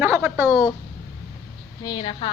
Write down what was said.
นอกประตู นี่นะคะ